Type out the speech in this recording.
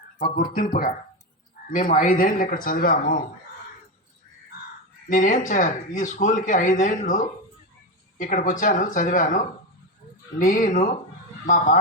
ఒక గుర్తింపుగా మేము 5 ఏళ్ళు ఇక్కడ చదివాము. నేనేం చేయాలి? ఈ స్కూల్కి 5 ఏళ్ళు ఇక్కడికి వచ్చాను, చదివాను. నేను మా.